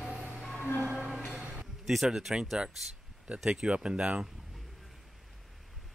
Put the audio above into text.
These are the train tracks that take you up and down.